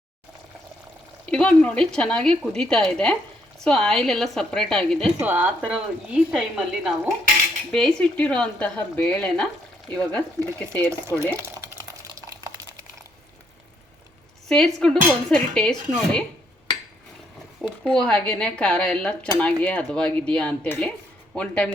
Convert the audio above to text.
ಇವಾಗ ನೋಡಿ, ಚೆನ್ನಾಗಿ ಕುದೀತಾ ಇದೆ. ಸೊ ಆಯಿಲೆಲ್ಲ ಸಪ್ರೇಟ್ ಆಗಿದೆ. ಸೊ ಆ ಥರ ಈ ಟೈಮಲ್ಲಿ ನಾವು ಬೇಯಿಸಿಟ್ಟಿರೋ ಅಂತಹ ಬೇಳೆನ ಇವಾಗ ಇದಕ್ಕೆ ಸೇರಿಸ್ಕೊಳ್ಳಿ. ಸೇರಿಸ್ಕೊಂಡು ಒಂದ್ಸರಿ ಟೇಸ್ಟ್ ನೋಡಿ, ಉಪ್ಪು ಹಾಗೆಯೇ ಖಾರ ಎಲ್ಲ ಚೆನ್ನಾಗಿ ಹದವಾಗಿದೆಯಾ ಅಂತೇಳಿ ಒನ್ ಟೈಮ್.